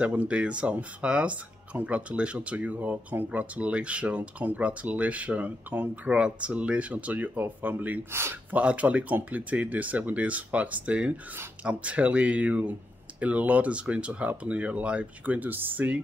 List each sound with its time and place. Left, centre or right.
0.0 s speech: centre
8.1 s speech: right
8.5 s speech: centre